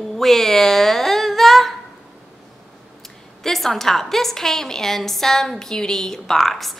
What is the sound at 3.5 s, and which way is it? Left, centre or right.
A woman's voice, centre.